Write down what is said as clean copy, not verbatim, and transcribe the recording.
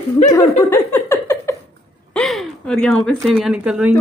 और यहाँ पे सेवियाँ निकल रही हैं।